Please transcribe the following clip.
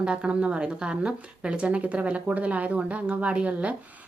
ഉണ്ടാക്കണം എന്ന് പറയുന്നു. കാരണം വെളിച്ചെണ്ണയ്ക്ക് ഇത്ര വില കൂടുതലായതുകൊണ്ട് അംഗൻവാടികളിൽ